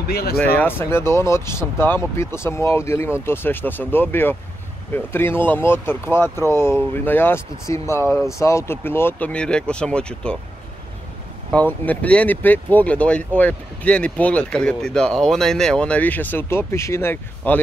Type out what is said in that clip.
Gle, ja sam gledao ono, otišao sam tamo, pitao sam u Audi jel imam to sve što sam dobio. 3.0 motor, quattro, na jastucima, s autopilotom i rekao sam hoću to. A on ne plijeni pogled, ovaj plijeni pogled kad ga ti da, a onaj ne, onaj više se utopiš i ne, ali.